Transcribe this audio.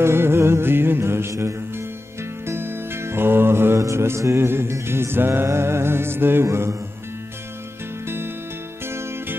The inertia, or her tresses as they were.